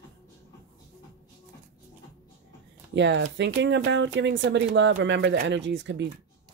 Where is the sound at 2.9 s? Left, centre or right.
Right.